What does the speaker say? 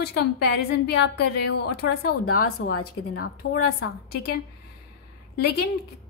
कुछ कंपैरिजन भी आप कर रहे हो और थोड़ा सा उदास हो आज के दिन आप, थोड़ा सा, ठीक है। लेकिन।